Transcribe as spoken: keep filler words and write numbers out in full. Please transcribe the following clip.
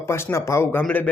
કપાસના ભાવ ગામડે.